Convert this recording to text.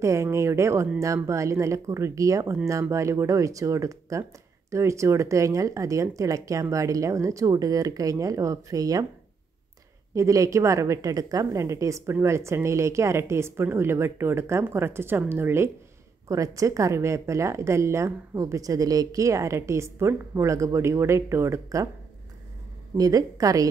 തേങ്ങയുടെ ഒന്നാം പാല്, നല്ല കുറുകിയ ഒന്നാം പാല് കൂടെ ഒഴിച്ചു കൊടുക്കാം. ഇത് ഒഴിച്ചു കൊടുത്തു കഴിഞ്ഞാൽ അധികം തിളയ്ക്കാൻ പാടില്ല. ഒന്ന് ചൂട് കയറി കഴിഞ്ഞാൽ ഓഫ് ചെയ്യാം. ഇതിലേക്ക് വറവിട്ടെടുക്കാം. 2 ടീസ്പൂൺ വെളിച്ചെണ്ണയിലേക്ക് 1/2 ടീസ്പൂൺ ഉലുവ ഇട്ട് കൊടുക്കാം. കുറച്ച് ചുമന്നുള്ളി, കുറച്ച് കറിവേപ്പില, ഇതെല്ലാം മൂപ്പിച്ചതിലേക്ക് 1/2 ടീസ്പൂൺ മുളക് പൊടി കൂടെ ഇട്ട് കൊടുക്കാം. ഇനി ഇത് കറിയിൽ.